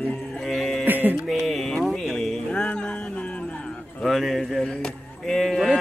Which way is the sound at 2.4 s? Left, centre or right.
Centre.